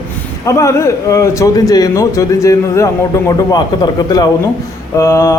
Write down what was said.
അപ്പോൾ അത് ചോദ്യം ചെയ്യുന്നു. ചോദ്യം ചെയ്യുന്നത് അങ്ങോട്ടും ഇങ്ങോട്ടും വാക്ക് തർക്കത്തിലാവുന്നു.